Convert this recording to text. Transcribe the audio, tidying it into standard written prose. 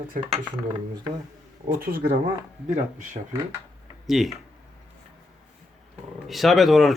Tek kurşun dolumumuzda 30 grama 1.60 yapıyor. İyi. İsabet oranı.